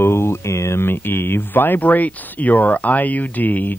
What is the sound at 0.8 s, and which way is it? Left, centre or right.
Speech, left.